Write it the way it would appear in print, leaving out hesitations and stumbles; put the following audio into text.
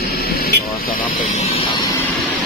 Suasana pengen.